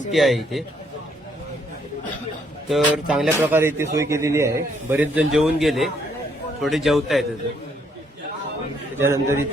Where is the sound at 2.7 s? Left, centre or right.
Centre.